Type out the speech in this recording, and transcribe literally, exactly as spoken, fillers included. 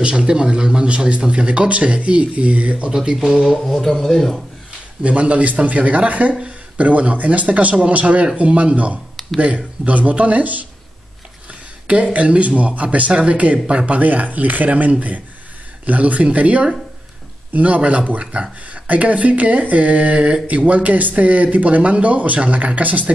Al tema de los mandos a distancia de coche y, y otro tipo, otro modelo de mando a distancia de garaje, pero bueno, en este caso vamos a ver un mando de dos botones que el mismo, a pesar de que parpadea ligeramente la luz interior, no abre la puerta. Hay que decir que, eh, igual que este tipo de mando, o sea, la carcasa exterior